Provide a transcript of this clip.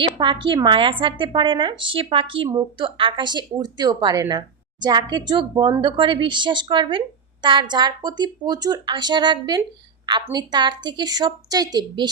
যে পাখি মায়া ছাড়তে পারে না, সে পাখি মুক্ত আকাশে উড়তেও পারে না। যাকে চোখ বন্ধ করে বিশ্বাস করবেন, যার প্রতি প্রচুর আশা রাখবেন, আপনি তার থেকে সবচাইতে বেশি।